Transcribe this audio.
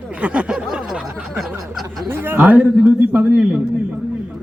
1117.